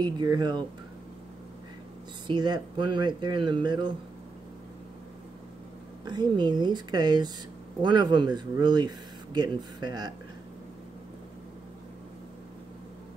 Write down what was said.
Need your help. See that one right there in the middle? I mean, these guys, one of them is really getting fat.